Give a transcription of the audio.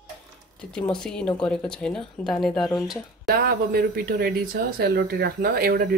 त्यति मसिनो गरेको छैन, दानेदार हुन्छ। ल अब मेरो पिठो रेडी छ सेलरोटी राख्न। एउटा।